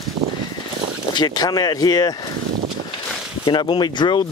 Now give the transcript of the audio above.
If you come out here, you know, when we drilled